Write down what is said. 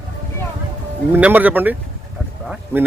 మీ number చెప్పండి. మీ.